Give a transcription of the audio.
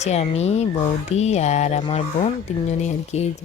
আমি, বৌদি আর আমার বোন তিনজনই আর কি।